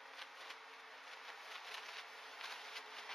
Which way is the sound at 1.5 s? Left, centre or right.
Centre.